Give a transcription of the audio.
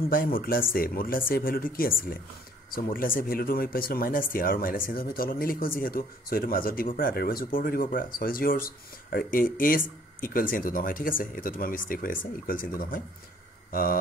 বাই modulus এ। Modulus এৰ ভেলুটো কি আছিলে? চ' মডুলাছ এ ভেলুটো আমি পাইছিলোঁ -3, আৰু মাইনাছ চিনটো আমি তলত নিলিখোঁ যিহেতু, চ' এইটো মাজত দিব পাৰা, আদাৰৱাইজ ওপৰতো দিব পাৰা, চইচ ইয়ৰ্ছ। আৰু এই ইকুৱেল চিনটো নহয়, ঠিক আছে, এইটো তোমাৰ মিষ্টেক হৈ আছে, ইকুৱেল চিনটো নহয়।